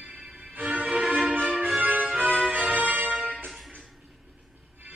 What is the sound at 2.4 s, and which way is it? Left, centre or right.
Music, centre.